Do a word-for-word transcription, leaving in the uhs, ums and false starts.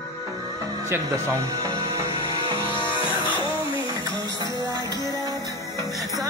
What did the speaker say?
Check the sound. Hold me close till I get up.